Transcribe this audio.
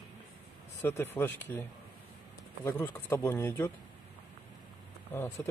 С этой флешки загрузка в табло не идет. А с этой